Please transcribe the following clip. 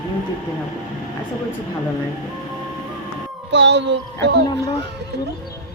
দেখতে থাকো, আশা করছি ভালো লাগবে। এখন আমরা।